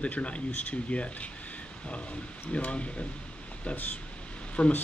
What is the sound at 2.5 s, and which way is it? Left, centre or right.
Speech, left.